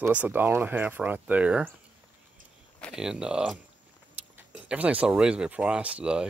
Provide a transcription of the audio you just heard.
So that's $1.50 right there. And everything's so reasonably priced today.